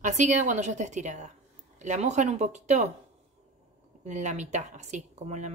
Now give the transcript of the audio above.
Así queda cuando ya está estirada. La mojan un poquito en la mitad, así, como en la